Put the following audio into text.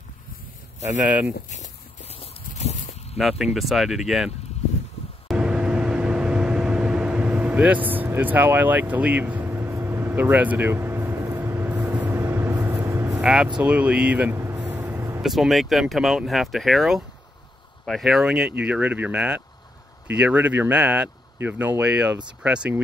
And then nothing beside it again. This is how I like to leave the residue. Absolutely even. This will make them come out and have to harrow. By harrowing it, you get rid of your mat. If you get rid of your mat, you have no way of suppressing